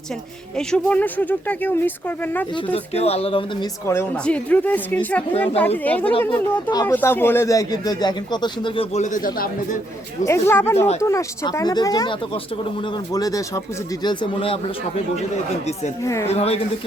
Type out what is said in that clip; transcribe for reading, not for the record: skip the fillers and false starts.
এই সুবর্ণ সুযোগটা কেউ মিস করবেন না। দ্রুত এই সুযোগ কেউ আল্লাহর রহমতে মিস করেও না। জি, দ্রুত স্ক্রিনশট দিবেন, পাঠিয়ে দিন। এগুলো কিন্তু নতুন আসছে। আপু তা বলে দেয় কিন্তু, দেখেন কত সুন্দর করে বলে দেয় যাতে আপনাদের বুঝতে এগুলো আবার সুবিধা হয়। নতুন আসছে, তাই না ভাইয়া? আপনাদের জন্য এত কষ্ট করে মনে করেন বলে দেয় সবকিছু ডিটেইলসে, মনে হয় আপনারা শপে বসে থেকে কিনতেছেন। এভাবে কিন্তু।